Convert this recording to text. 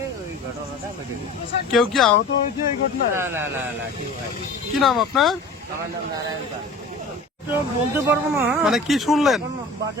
ওই ঘটনাটা ঘটে গেছে। কেউ কি আহত হয়েছে এই ঘটনায়? না না না না, কেউ হয়নি। কি নাম আপনার? আমার নাম নারায়ণ পাল। বলতে পারবো না। মানে কি শুনলেন? বাজার।